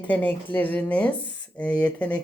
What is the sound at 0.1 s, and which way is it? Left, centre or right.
Speech, left.